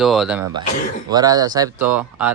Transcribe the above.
જો તમે ભાઈ, વરાજા સાહેબ તો આ.